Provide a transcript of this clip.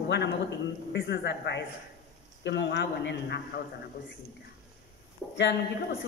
Bona mo go teng business advisor ke mongwe wa bone nna ga o tsena ko SEDA. Jaanong ke tlo go.